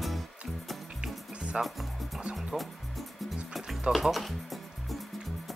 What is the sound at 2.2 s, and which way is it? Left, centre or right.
Music, right.